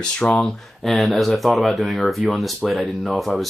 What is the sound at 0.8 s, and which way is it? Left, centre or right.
Speech, centre.